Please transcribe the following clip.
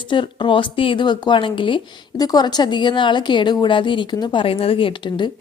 Roast ചെയ്ത് വെക്കുവാണെങ്കിൽ ഇത് കുറച്ചധികം നാൾ കേടുകൂടാതെ ഇരിക്കുന്നു പറയുന്നത് കേട്ടിട്ടുണ്ട്.